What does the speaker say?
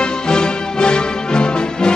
(no speech)